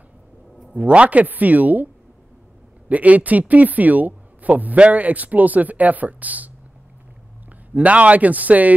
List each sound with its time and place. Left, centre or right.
0.7 s speech: right
1.2 s speech: right
2.9 s speech: right
7.7 s speech: right